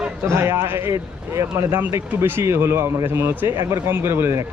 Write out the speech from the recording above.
তো ভাই মানে দামটা একটু বেশি হলো আমার কাছে মনে হচ্ছে, একবার কম করে বলে দিন একটা।